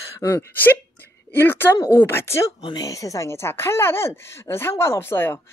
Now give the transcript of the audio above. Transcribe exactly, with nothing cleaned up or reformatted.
응, 십일 점 오 맞죠? 어메 세상에. 자, 칼라는 상관없어요.